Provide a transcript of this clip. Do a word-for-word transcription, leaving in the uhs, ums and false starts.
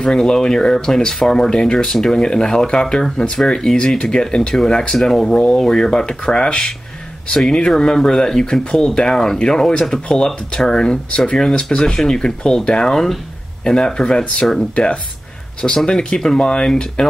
Low in your airplane is far more dangerous than doing it in a helicopter. It's very easy to get into an accidental roll where you're about to crash. So you need to remember that you can pull down. You don't always have to pull up to turn. So if you're in this position, you can pull down, and that prevents certain death. So something to keep in mind. And